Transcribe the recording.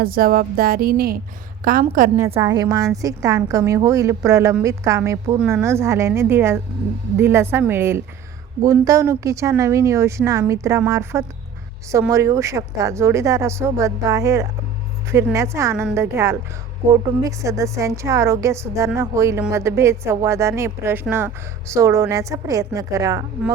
जबाबदारीने काम करण्याचा आहे. मानसिक ताण कमी होईल. प्रलंबित कामे पूर्ण न झाल्याने दिलासा मिळेल. गुंतवणुकीच्या नवीन योजना मित्रामार्फत समोर येऊ शकतात. जोडीदारासोबत बाहेर फिरण्याचा आनंद घ्याल. कौटुंबिक सदस्यांच्या आरोग्यात सुधारणा होईल. मतभेद संवादाने प्रश्न सोडवण्याचा प्रयत्न करा.